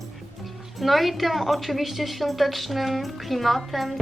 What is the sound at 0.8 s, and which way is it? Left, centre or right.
Speech, centre.